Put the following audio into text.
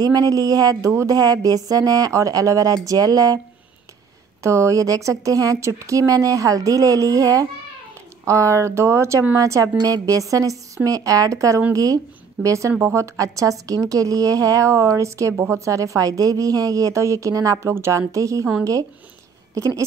मैंने ली है, दूध है, बेसन है और aloe vera gel है। तो ये देख सकते हैं, चुटकी मैंने हल्दी ले ली है और 2 चम्मच अब मैं बेसन इसमें ऐड करूँगी। बेसन बहुत अच्छा स्किन के लिए है और इसके बहुत सारे फ़ायदे भी हैं, ये तो यकीनन आप लोग जानते ही होंगे। लेकिन इस